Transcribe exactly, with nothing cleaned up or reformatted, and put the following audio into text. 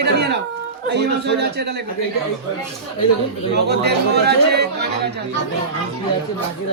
এটা নিয়ে নাও। এই মাংস যাচ্ছে, এটা লেখো। নগদ দেড় মোহর আছে, কানের আছে। আংটি আছে, নাকের।